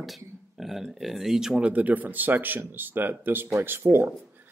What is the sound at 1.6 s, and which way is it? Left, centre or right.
Speech, right.